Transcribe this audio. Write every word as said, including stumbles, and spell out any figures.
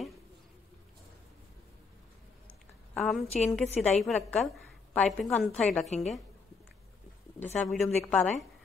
अब हम चेन के सिलाई पर रखकर पाइपिंग को अंदर साइड रखेंगे, जैसे आप वीडियो में देख पा रहे हैं।